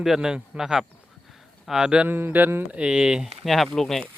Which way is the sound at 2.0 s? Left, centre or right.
Right.